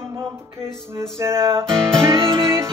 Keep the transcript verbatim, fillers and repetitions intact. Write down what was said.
Home for Christmas and I'll dream.